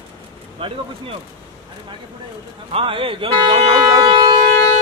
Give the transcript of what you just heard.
गाड़ी को कुछ नहीं हो. हाँ, ये जाओ जाओ जाओ.